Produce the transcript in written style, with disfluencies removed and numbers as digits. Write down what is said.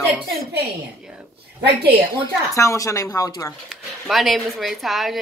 That tin pan. Yeah. Right there on top. Tell them what's your name, how old you are. My name is Ray Taj.